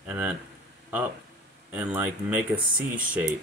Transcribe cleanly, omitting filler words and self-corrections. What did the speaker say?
And then up and like make a C shape.